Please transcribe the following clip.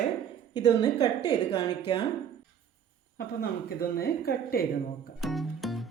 ഇതൊന്ന് കട്ട് ചെയ്ത് കാണിക്കാം. അപ്പോൾ നമുക്കിതൊന്ന് കട്ട് ചെയ്ത് നോക്കാം.